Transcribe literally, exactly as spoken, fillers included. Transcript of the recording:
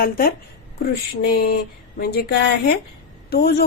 तर कृष्णे. म्हणजे काय आहे? तो जो.